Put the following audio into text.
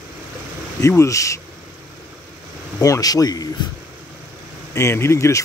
He was born a slave, and he didn't get his